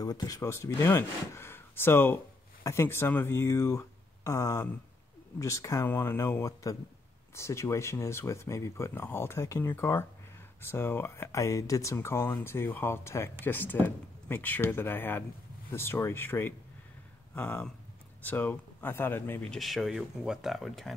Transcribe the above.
What they're supposed to be doing. So I think some of you just kind of want to know what the situation is with maybe putting a Haltech in your car. So I did some calling to Haltech just to make sure that I had the story straight. So I thought I'd maybe just show you what that would kind